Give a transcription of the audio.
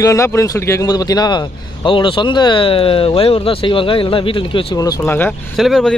என்ன பண்ணுன்னு சொல்லிட்டு கேட்கும்போது பார்த்தீங்கன்னா அவங்களோட சொந்த உயர்வு தான் செய்வாங்க, இல்லைன்னா வீட்டில் நிற்க வச்சுக்கணும்னு சொன்னாங்க. சில பேர் பார்த்தீங்கன்னா.